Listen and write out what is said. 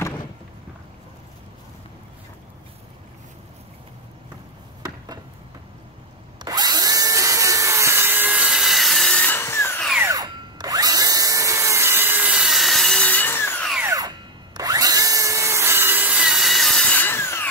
(no speech)